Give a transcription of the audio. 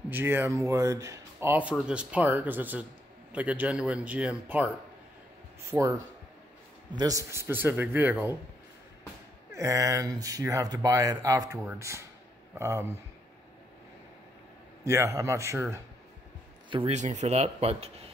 GM would offer this part, because it's like a genuine GM part for this specific vehicle, and you have to buy it afterwards. Yeah, I'm not sure the reasoning for that, but